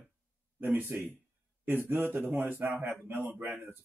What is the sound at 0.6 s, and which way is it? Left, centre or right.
Speech, right.